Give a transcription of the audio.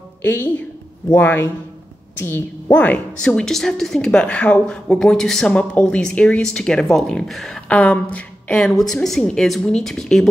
A, Y, D, Y. So we just have to think about how we're going to sum up all these areas to get a volume. And what's missing is we need to be able